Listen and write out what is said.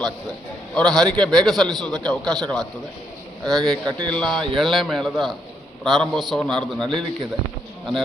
ಆಗ್ತದೆ, ಅವರ ಹರಿಕೆ ಬೇಗ ಸಲ್ಲಿಸುವುದಕ್ಕೆ ಅವಕಾಶಗಳಾಗ್ತದೆ. ಹಾಗಾಗಿ ಕಟೀಲಿನ 7ನೇ ಮೇಳದ ಪ್ರಾರಂಭೋತ್ಸವ ನಾಡ್ದು ನಡೀಲಿಕ್ಕಿದೆ. ನಾನು.